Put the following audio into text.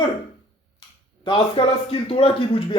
তাস খেলার স্কিল তোরা কি বুঝবি?